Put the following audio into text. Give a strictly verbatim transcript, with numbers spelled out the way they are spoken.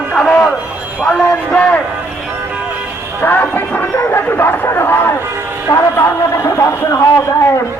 কামল বললেন যে সারা পৃথিবীতে নাকি ধর্ষণ হয়, তাহলে বাংলাদেশে ধর্ষণ হওয়া যায়।